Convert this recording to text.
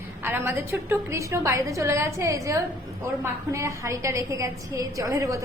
আর আমাদের ছোট্ট কৃষ্ণ বাড়িতে চলে গেছে, এই যে ওর মাখনের হাঁড়িটা রেখে গেছে, জলের বোতল।